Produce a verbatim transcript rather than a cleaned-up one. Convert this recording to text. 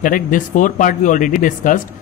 Correct? This four part we already discussed.